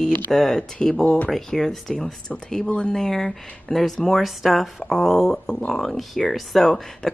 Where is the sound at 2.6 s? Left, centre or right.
Left.